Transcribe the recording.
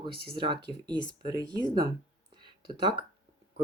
Когось із раків із переїздом, то так.